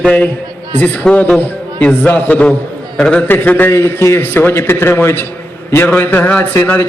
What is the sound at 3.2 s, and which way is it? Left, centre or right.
Speech, left.